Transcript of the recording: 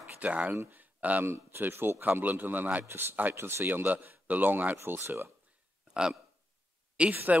Down to Fort Cumberland and then out to the sea on the long outfall sewer. If there